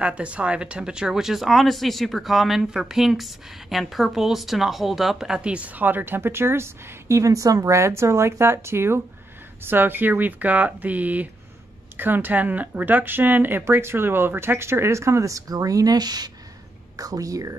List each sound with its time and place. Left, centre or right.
0.0 s speech: centre; by 17.6 s right